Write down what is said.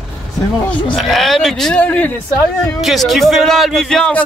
C'est bon, je vous Eh, mais il est là, lui, il est sérieux. Qu'est-ce qu'il fait là, lui? Viens, on se